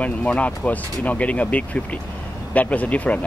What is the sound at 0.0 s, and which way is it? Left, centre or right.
Speech, centre.